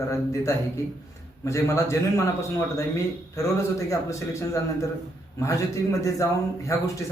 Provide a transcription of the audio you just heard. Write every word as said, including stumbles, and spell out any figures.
देत आहे की म्हणजे मला जेन्युन मनापासून वाटत आहे. मी ठरवलंच होतं की आपलं सिलेक्शन झाल्यानंतर महाज्योतीमध्ये जाऊन ह्या गोष्टी.